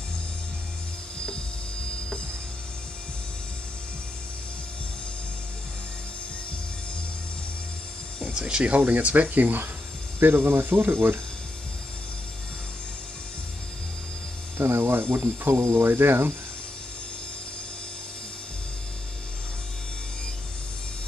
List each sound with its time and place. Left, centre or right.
8.3 s speech: centre
8.6 s speech: right
14.6 s speech: right
15.5 s speech: right
15.8 s speech: right